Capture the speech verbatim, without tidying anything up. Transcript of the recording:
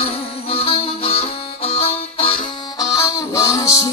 When she